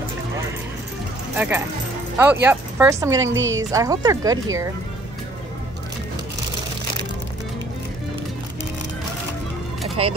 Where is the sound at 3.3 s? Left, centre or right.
Right.